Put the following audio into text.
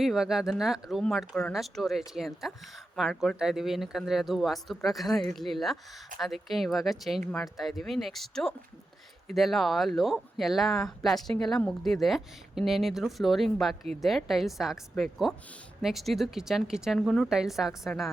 ಇವಾಗ ಅದನ್ನು ರೂಮ್ ಮಾಡ್ಕೊಳ್ಳೋಣ ಸ್ಟೋರೇಜ್ಗೆ ಅಂತ ಮಾಡ್ಕೊಳ್ತಾ ಇದ್ದೀವಿ. ಏನಕ್ಕಂದರೆ ಅದು ವಾಸ್ತು ಪ್ರಕಾರ ಇರಲಿಲ್ಲ, ಅದಕ್ಕೆ ಇವಾಗ ಚೇಂಜ್ ಮಾಡ್ತಾ ಇದ್ದೀವಿ. ನೆಕ್ಸ್ಟು ಇದೆಲ್ಲ ಹಾಲು, ಎಲ್ಲ ಪ್ಲಾಸ್ಟಿಂಗ್ ಎಲ್ಲ ಮುಗ್ದಿದೆ. ಇನ್ನೇನಿದ್ರು ಫ್ಲೋರಿಂಗ್ ಬಾಕಿ ಇದೆ, ಟೈಲ್ಸ್ ಹಾಕ್ಸ್ಬೇಕು. ನೆಕ್ಸ್ಟ್ ಇದು ಕಿಚನ್ಗೂ ಟೈಲ್ಸ್ ಹಾಕ್ಸೋಣ.